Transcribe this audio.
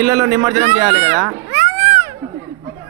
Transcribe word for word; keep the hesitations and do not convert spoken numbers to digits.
నీళ్ళలో నిమజ్జనం చేయాలి కదా.